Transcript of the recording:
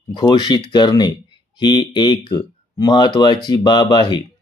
घोषित करणे ही एक महत्त्वाची बाब आहे.